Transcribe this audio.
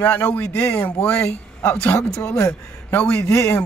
No, we didn't, boy. I'm talking to her. No, we didn't.